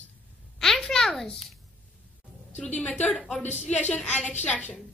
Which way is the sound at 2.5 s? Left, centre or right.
Left.